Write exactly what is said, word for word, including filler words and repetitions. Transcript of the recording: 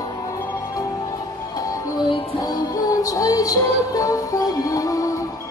回頭看最初的快樂。